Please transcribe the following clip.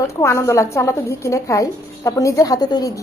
খুব আনন্দ লাগছে। আমরা তো ঘি কিনে খাই, তারপর নিজের হাতে তৈরি ঘি।